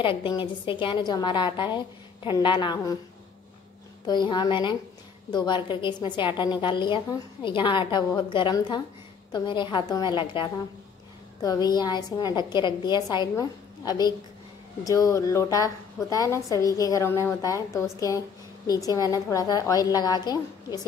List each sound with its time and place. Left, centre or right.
0.0 s a woman's voice: left
4.0 s a woman's voice: centre